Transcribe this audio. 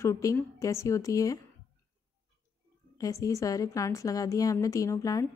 Fruiting कैसी होती है। ऐसे ही सारे प्लांट्स लगा दिए हमने, तीनों प्लांट।